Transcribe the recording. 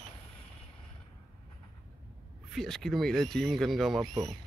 80 km i timen kan den komme op på.